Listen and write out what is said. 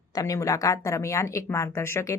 તેમની મુલાકાત દરમિયાન એક માર્ગદર્શકે.